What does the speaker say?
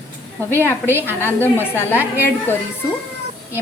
હવે આપણે આના અંદર મસાલા એડ કરીશું.